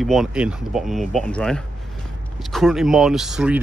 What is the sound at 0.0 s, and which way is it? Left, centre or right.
Speech, centre.